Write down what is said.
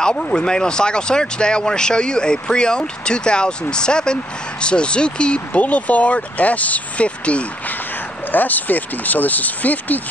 Albert with Mainland Cycle Center. Today I want to show you a pre-owned 2007 Suzuki Boulevard S50. S50. So this is 50